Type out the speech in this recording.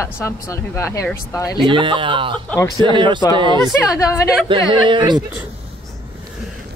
Sampson hyvää hairstylea. Yeah. Onko siellä jotain? Se on tämmönen The hair. Nyt.